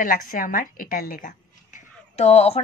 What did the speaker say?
লাগছে আমার এটার লেগা। তো এখন।